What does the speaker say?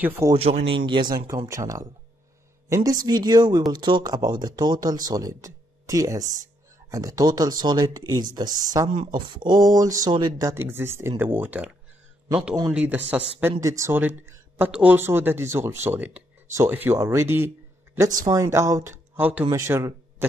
You for joining Yazancom channel. In this video, we will talk about the total solid, TS, and the total solid is the sum of all solid that exist in the water, not only the suspended solid, but also the dissolved solid. So if you are ready, let's find out how to measure the